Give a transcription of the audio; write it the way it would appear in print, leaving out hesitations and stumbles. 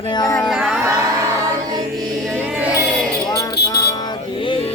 Dwarkadhish.